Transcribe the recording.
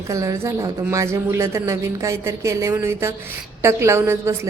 Colour झाला होता. माझे मुलं तर नवीन काहीतरी केले म्हणून इथं टक लावूनच बसले.